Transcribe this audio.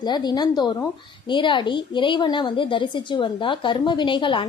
தினந்தோறும் நீராடி இறைவனை வந்து தரிசிச்சு வந்தால் கர்ம வினைகள்.